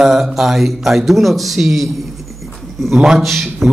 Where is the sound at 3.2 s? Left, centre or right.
Centre.